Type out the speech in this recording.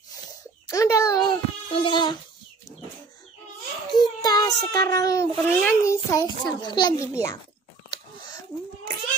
Adalah kita sekarang bukan nyanyi, saya lagi bilang.